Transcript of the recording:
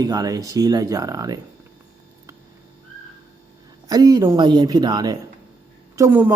ကလည်းရေးလိုက်ကြတာတဲ့။အဲ့ဒီတုန်းကရန်ဖြစ်တာတဲ့။ကျုံမ။